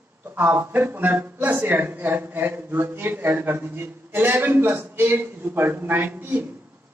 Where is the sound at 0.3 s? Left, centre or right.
Right.